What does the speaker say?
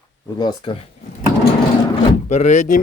Будь ласка. Передній.